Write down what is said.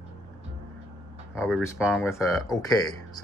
We respond with a OK.